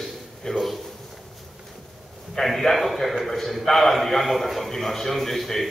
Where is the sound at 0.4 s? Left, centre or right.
Centre.